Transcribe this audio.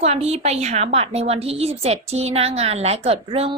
ความที่ไปหาบัตรในวันที่ 27 ที่หน้างานและเกิดเรื่อง